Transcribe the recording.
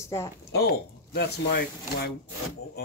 That? Oh, that's my.